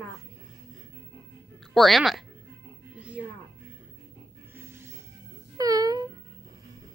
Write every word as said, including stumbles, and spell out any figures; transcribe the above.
Not. Or am I? You're not. Hmm.